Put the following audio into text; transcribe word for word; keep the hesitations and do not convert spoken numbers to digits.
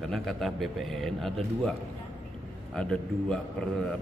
Karena kata B P N ada dua, ada dua per,